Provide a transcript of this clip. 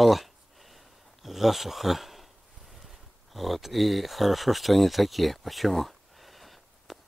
Засуха. Вот. И хорошо, что они такие. Почему?